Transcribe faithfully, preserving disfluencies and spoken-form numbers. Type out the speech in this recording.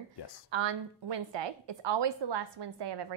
Yes. On Wednesday. It's always the last Wednesday of every